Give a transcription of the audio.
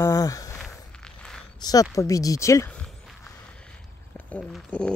Сад Победитель.